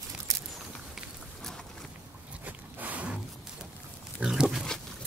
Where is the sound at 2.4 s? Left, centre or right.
Right.